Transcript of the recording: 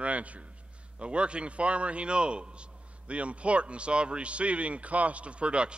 Ranchers. A working farmer, he knows the importance of receiving cost of production.